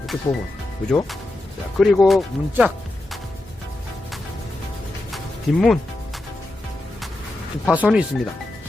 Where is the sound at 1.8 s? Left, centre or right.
Centre.